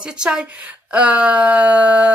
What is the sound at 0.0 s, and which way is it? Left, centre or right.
Speech, centre.